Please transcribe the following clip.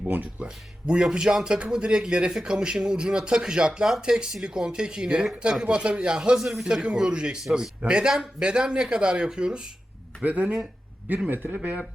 Boncuklar. Bu yapacağın takımı direkt LRF kamışının ucuna takacaklar. Tek silikon, tek iğne takıp Direkt atış. atabilir. Yani hazır bir takım Silikon. göreceksiniz. Tabii. Beden ne kadar yapıyoruz? Bedeni 1 metre veya